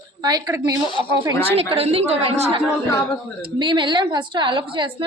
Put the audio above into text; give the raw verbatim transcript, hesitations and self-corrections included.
ఆ, ఇక్కడికి మేము ఒక పెన్షన్ ఇక్కడ ఉంది, ఇంకో పెన్షన్ మేము వెళ్ళాం. ఫస్ట్ అలోక్ చేస్తున్నారు.